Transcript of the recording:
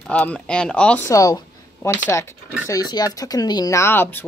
And also, one sec. So you see I've taken the knobs.